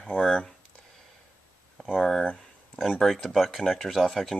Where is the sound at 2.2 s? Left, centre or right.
Left.